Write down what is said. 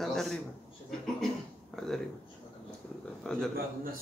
هذا الربا، هذا الربا، هذا الربا. بعض الناس.